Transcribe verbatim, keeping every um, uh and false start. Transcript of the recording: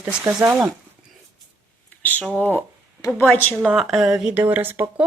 Сказала, що побачила е, відео розпаковку.